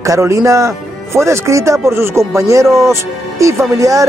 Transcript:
Carolina fue descrita por sus compañeros y familiares.